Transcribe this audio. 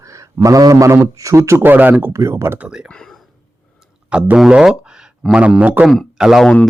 మనల్ని మనము చూచుకోవడానికి ఉపయోగపడుతుంది. అద్దంలో మన ముఖం ఎలా ఉందో.